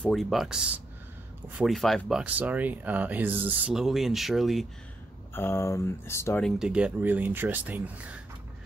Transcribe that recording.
40 bucks, 45 bucks, sorry, is slowly and surely starting to get really interesting.